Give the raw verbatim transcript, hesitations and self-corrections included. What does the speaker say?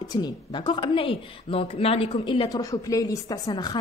اثنين، d'accord أبنائي؟ Donc ما عليكم الا تروحوا playlist تاع سنة.